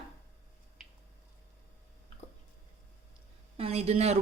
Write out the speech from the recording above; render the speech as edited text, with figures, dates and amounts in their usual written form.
ನಾನು ಇದನ್ನು.